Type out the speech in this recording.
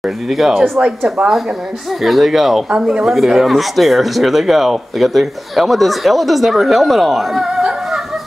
Ready to go. Just like tobogganers. Here they go. On the Look at it on the stairs. Here they go. They got their Ella doesn't have her helmet on.